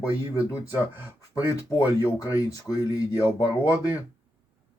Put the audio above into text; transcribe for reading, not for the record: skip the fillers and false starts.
Бої ведуться в предполье української лінії оборони.